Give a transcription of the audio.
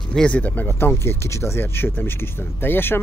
Nézzétek meg, a tanki egy kicsit azért, sőt nem is kicsit, hanem teljesen.